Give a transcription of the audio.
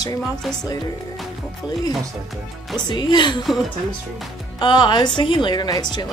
Stream off this later, hopefully. Most likely. We'll see. What time is stream? I was thinking later night stream.